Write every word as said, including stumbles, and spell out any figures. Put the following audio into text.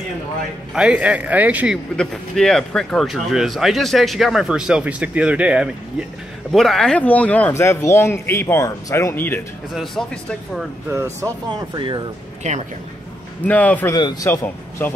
In the right. I, I, I actually, the yeah, print cartridges. I just actually got my first selfie stick the other day. I haven't yet, but I have long arms. I have long ape arms. I don't need it. Is it a selfie stick for the cell phone or for your camera camera? No, for the cell phone. Cell phone.